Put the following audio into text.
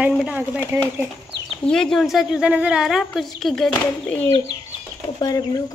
Line बना के बैठे हुए थे। ये जो सा चूज़ा नज़र आ रहा है आपको, जिसकी गर्दन पे ये ऊपर ब्लू।